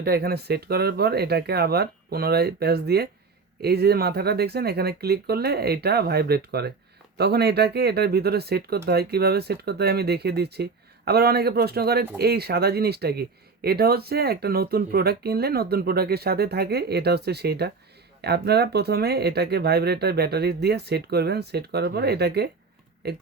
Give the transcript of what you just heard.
এটা এখানে সেট করার পর এটাকে আবার পুনরায় প্যাচ দিয়ে এই যে মাথাটা দেখছেন এখানে ক্লিক করলে এটা ভাইব্রেট করে। তখন এটাকে এটার ভিতরে সেট করতে হয়। কিভাবে সেট করতে হয় আমি দেখিয়ে দিচ্ছি। আবার অনেকে প্রশ্ন করেন এই সাদা জিনিসটা কি? এটা হচ্ছে একটা নতুন প্রোডাক্ট কিনলে নতুন প্রোডাক্টের সাথে থাকে, এটা হচ্ছে সেইটা। আপনারা প্রথমে এটাকে ভাইব্রেটার ব্যাটারি দিয়ে সেট করবেন। সেট করার পর এটাকে।